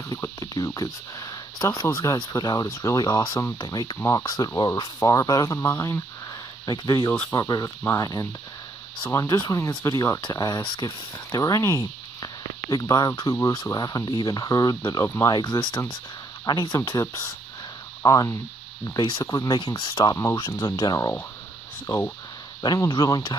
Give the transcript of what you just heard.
What they do, because stuff those guys put out is really awesome. They make mocks that are far better than mine, make videos far better than mine, and so I'm just putting this video out to ask if there were any big biotubers who haven't even heard of my existence. I need some tips on basically making stop motions in general. So if anyone's willing to